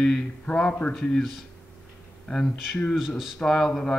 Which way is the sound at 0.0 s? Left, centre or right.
Centre.